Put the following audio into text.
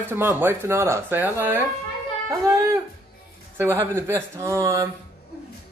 To Mum, wave to Nada. Say hello. Hello. Hello. So we're having the best time.